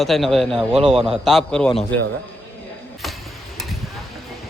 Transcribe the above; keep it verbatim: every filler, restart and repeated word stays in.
થઈને હવે એને વલોવાનો છે, તાપ કરવાનો છે હવે.